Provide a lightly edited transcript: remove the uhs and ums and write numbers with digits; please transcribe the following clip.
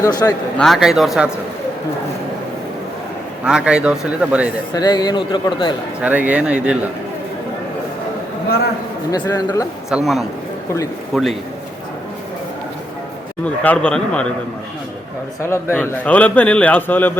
ವರ್ಷ ಆಯ್ತು. 4-5 ವರ್ಷ ಆಯ್ತು ಸರ್. 4-5 ವರ್ಷಲಿಂದ ಬರೀ ಇದೆ. ಸರಿಯಾಗಿ ಏನು ಉತ್ತರ ಕೊಡ್ತಾ ಇಲ್ಲ. ಸರಿಯಾಗಿ ಏನು ಇದಿಲ್ಲ. ನಿಮ್ಮ ಹೆಸರು ಏನಂದ್ರಲ್ಲ? ಸಲ್ಮಾನ್ ಅಂತ. ಕೊಡ್ಲಿಕ್ಕೆ. ಕೂಡ್ಲಿಗಿ. ನಮಗೆ ಕಾರ್ಡ್ ಬರಂಗೆ ಮಾಡಿದೆ. ಅವ್ರ ಸೌಲಭ್ಯ ಇಲ್ಲ. ಸೌಲಭ್ಯನಿಲ್ಲ, ಯಾವ ಸೌಲಭ್ಯ.